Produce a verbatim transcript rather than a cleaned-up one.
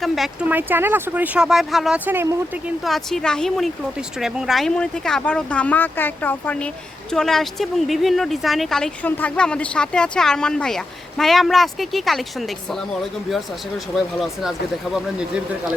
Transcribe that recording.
Welcome back to my channel. আশা করি সবাই ভালো আছেন। এই মুহূর্তে কিন্তু আছি রাহিমণি ক্লথ স্টোর এবং রাহিমণি থেকে আবারও ধামাকা একটা অফার নিয়ে চলে আসছে এবং বিভিন্ন ডিজাইনের কালেকশন থাকবে। আমাদের সাথে আছে আরমান ভাইয়া। ভাইয়া, আমরা আজকে কি কালেকশন দেখবো? আসসালামু আলাইকুম ভিউয়ার্স, আশা করি সবাই ভালো আছেন। আজকে দেখাবো আমরা নেটের ভিতরে।